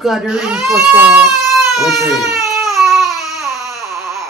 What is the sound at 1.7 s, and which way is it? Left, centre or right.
Baby cry, centre.